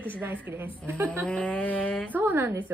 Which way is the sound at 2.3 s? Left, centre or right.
Right.